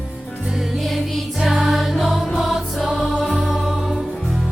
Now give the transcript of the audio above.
Ty niewidzialną mocą.